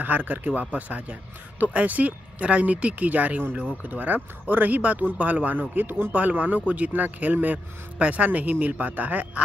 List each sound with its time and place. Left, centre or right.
0.0 s a man's voice: right